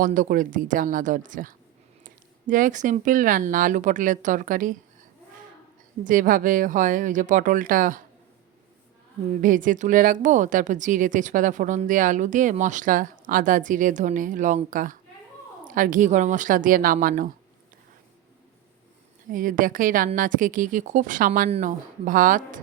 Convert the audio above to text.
বন্ধ করে দিই জানলা দরজা। যাই হোক, সিম্পল রান্না, আলু পটলের তরকারি যেভাবে হয়। ওই যে পটলটা ভেজে তুলে রাখবো, তারপর জিরে তেজপাতা ফোড়ন দিয়ে আলু দিয়ে মশলা, আদা জিরে ধনে লঙ্কা আর ঘি গরম মশলা দিয়ে নামানো। এই যে দেখাই রান্না আজকে কী কী, খুব সামান্য ভাত।